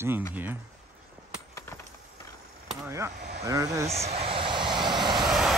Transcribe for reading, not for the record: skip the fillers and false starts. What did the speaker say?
Here. Oh yeah, there it is.